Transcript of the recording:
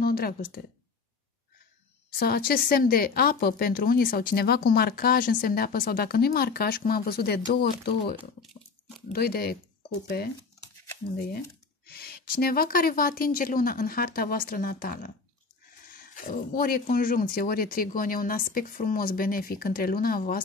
Nouă dragoste. Sau acest semn de apă pentru unii sau cineva cu marcaj în semn de apă sau dacă nu-i marcaj, cum am văzut de două ori două, doi de cupe, unde e? Cineva care va atinge luna în harta voastră natală. Ori e conjuncție, ori e trigon, e un aspect frumos, benefic între luna voastră.